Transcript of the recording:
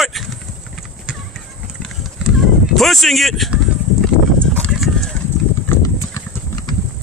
Pushing it.